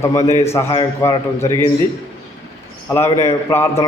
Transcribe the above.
కొంతమందిని సహాయం కోరటం జరిగింది. అలాగనే ప్రార్థన.